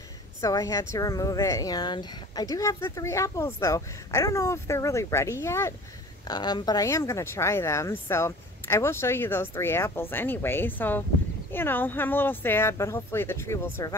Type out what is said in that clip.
So I had to remove it, and I do have the 3 apples though. I don't know if they're really ready yet, but I am going to try them. So I will show you those 3 apples anyway. So, you know, I'm a little sad, but hopefully the tree will survive.